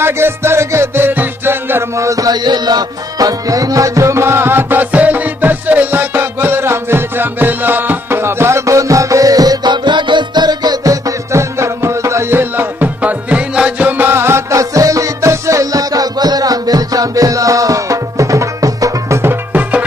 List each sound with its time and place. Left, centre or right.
0.0 s music: right
14.6 s music: right